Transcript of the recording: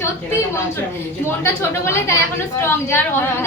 সত্যি মন ছোট, মনটা ছোট বলে তাই এখনো স্ট্রং। যার অসুবিধা।